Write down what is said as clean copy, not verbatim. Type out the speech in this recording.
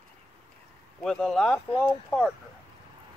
With a lifelong partner.